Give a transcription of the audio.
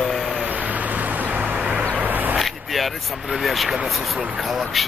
ხიდი არის სამტრედიაში გადასასვლელი ქალაქში.